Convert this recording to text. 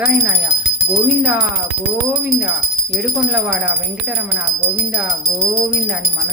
నారాయణాయ, గోవింద గోవింద, ఏడుకొండలవాడ వెంకటరమణ గోవింద గోవింద అని.